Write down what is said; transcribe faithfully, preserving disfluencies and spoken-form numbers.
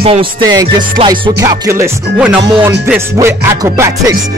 Phone stand get sliced with calculus when I'm on this with acrobatics.